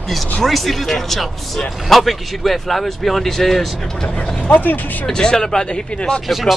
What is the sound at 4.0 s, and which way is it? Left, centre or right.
Speech, centre.